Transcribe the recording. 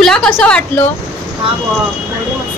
तुला कसं वाटलं? हा, बॉडी.